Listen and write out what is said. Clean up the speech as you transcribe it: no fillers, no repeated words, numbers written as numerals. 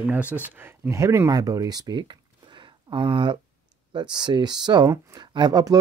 Hypnosis, inhibiting my ability to speak. Let's see. So I've uploaded.